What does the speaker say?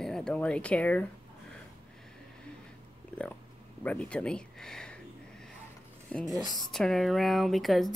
I don't really care. Little rubby tummy. And just turn it around because